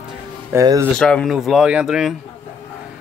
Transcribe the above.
Hey, this is the start of a new vlog, Anthony.